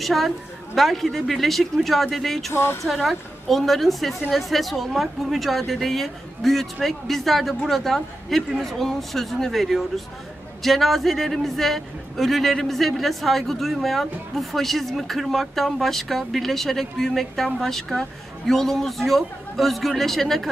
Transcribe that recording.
Düşen belki de birleşik mücadeleyi çoğaltarak onların sesine ses olmak, bu mücadeleyi büyütmek. Bizler de buradan hepimiz onun sözünü veriyoruz. Cenazelerimize, ölülerimize bile saygı duymayan bu faşizmi kırmaktan başka, birleşerek büyümekten başka yolumuz yok. Özgürleşene kadar.